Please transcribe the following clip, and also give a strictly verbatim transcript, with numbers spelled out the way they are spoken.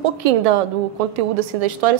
Pouquinho da, do conteúdo assim, da história.